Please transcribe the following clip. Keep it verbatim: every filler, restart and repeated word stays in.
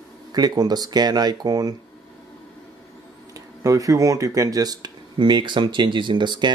Click on the scan icon. Now if you want, you can just make some changes in the scan.